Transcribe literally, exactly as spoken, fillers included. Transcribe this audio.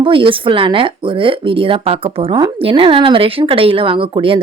ரொம்ப யூஸ்ஃபுல்லான ஒரு வீடியோ தான் பார்க்க போகிறோம். என்னன்னா, நம்ம ரேஷன் கடையில் வாங்கக்கூடிய அந்த